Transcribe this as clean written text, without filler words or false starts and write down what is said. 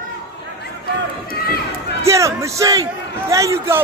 Get him, machine. There you go.